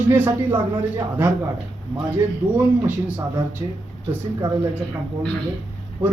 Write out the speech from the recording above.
योजनेसाठी लागणारे जे आधार कार्ड आहे, माझे दोन मशीन्स आधारचे तहसील कार्यालयाच्या कंपाऊंडमध्ये.